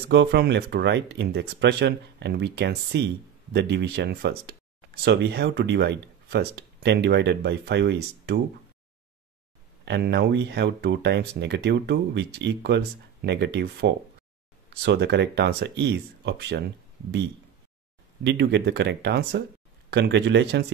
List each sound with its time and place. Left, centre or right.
0.1 s speech: right
9.8 s speech: right
18.2 s speech: right